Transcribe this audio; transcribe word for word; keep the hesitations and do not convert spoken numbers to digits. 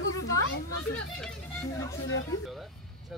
Şöyle yapayım.